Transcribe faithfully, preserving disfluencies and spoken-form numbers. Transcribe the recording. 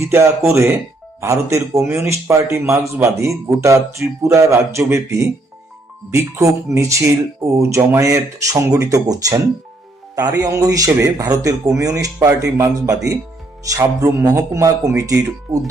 করে ভারতের communist party মার্ক্সবাদী গোটা ত্রিপুরা রাজ্যব্যাপী বিক্ষোভ মিছিল ও জমায়েত সংগঠিত করছেন। তারই অঙ্গ হিসেবে ভারতের কমিউনিস্ট পার্টি মার্ক্সবাদী সাব্রুম মহকুমা কমিটির।